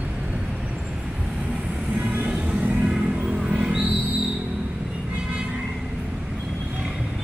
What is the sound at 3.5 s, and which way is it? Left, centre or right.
Music, right.